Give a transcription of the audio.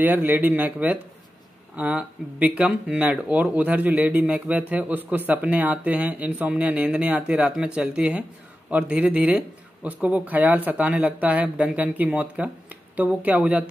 Lady Macbeth become mad. और उधर जो लेडी मैकबेथ है उसको सपने आते हैं, इंसोम्निया नींद नहीं आती, रात में चलती है और धीरे धीरे उसको वो ख्याल सताने लगता है डंकन की मौत का। तो वो क्या हो जाती